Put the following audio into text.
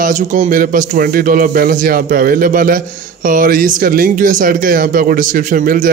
आ चुका हूँ, मेरे पास $20 बैलेंस यहाँ पे अवेलेबल है और इसका लिंक जो है साइट का यहाँ पे आपको डिस्क्रिप्शन मिल जाएगा।